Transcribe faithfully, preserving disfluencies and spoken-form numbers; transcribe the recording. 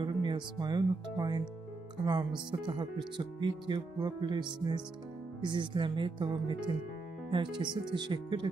Yorum yazmayı unutmayın. Kanalımızda daha birçok video bulabilirsiniz. Bizi izlemeye devam edin. Herkese teşekkür ederim.